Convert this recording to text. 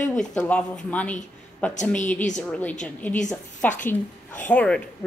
With the love of money, but to me it is a religion. It is a fucking horrid